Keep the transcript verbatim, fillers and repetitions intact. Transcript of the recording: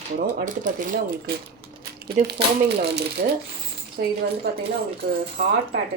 போகிறோம். அடுத்து பார்த்தீங்கன்னா உங்களுக்கு இது ஃபோமிங்கில் வந்திருக்கு. ஸோ இது வந்து பார்த்தீங்கன்னா உங்களுக்கு ஹார்ட் பேட்டர்ன்.